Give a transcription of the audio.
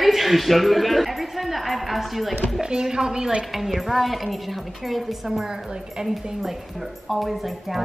You struggling there? Every time that I've asked you, can you help me? I need a ride. I need you to help me carry this somewhere. Anything. You're always down.